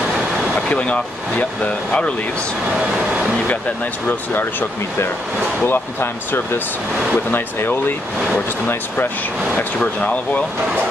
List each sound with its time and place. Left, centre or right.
0.7 s speech: centre
2.8 s speech: centre
4.3 s speech: left
5.7 s speech: left
9.8 s speech: left